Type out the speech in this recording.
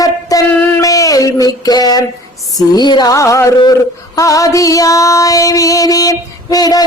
தன் மேல் மிக்க சீராரூர் ஆதியாய் வீதி விட.